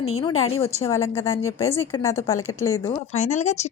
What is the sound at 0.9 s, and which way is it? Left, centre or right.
A woman's voice, centre.